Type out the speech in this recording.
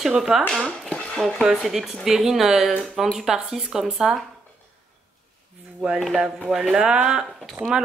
Petit repas, hein. Donc c'est des petites verrines vendues par 6 comme ça. Voilà, voilà. Trop mal.